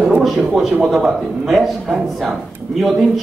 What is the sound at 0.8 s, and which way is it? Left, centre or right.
Speech, centre.